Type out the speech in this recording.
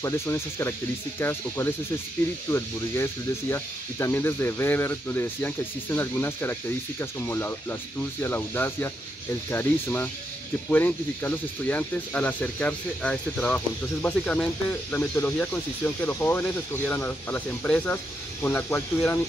Cuáles son esas características o cuál es ese espíritu del burgués que él decía, y también desde Weber, donde decían que existen algunas características como la astucia, la audacia, el carisma, que pueden identificar los estudiantes al acercarse a este trabajo. Entonces, básicamente, la metodología consistió en que los jóvenes escogieran a las empresas con la cual tuvieran